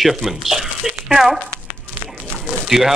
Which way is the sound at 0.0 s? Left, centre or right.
Centre.